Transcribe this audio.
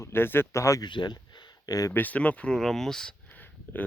Lezzet daha güzel. Besleme programımız.